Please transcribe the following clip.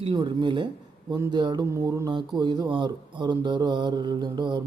ಇಲ್ಲಿ ನೋಡ್ರಿ ಮೇಲೆ 1 2 3 4 5 6, 6 1 6, 6 2 2, 6.